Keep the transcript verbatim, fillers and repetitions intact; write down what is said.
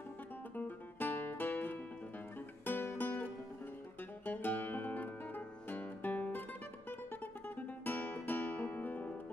(no speech)